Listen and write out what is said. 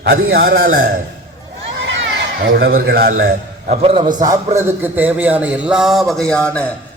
அது யாரால? உழவர்களால. அப்புறம் நம்ம சாப்பிட்றதுக்கு தேவையான எல்லா வகையான